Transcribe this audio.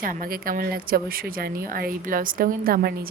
আমাকে কেমন লাগছে অবশ্যই জানিও। আর এই ব্লাউজটাও কিন্তু আমার নিজের।